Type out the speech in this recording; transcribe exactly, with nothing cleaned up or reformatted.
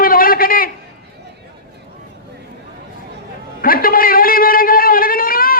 వడకని కట్టుబడి రోలి మేడం గారు, అలగనూరు.